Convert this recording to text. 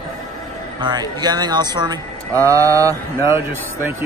All right. You got anything else for me? No, just thank you.